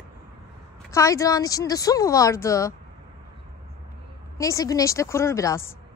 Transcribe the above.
Kaydırağın içinde su mu vardı? Neyse, güneşte kurur biraz.